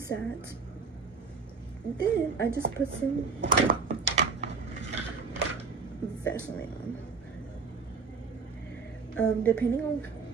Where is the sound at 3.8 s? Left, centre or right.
Right.